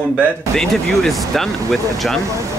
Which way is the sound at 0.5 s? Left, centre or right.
Centre.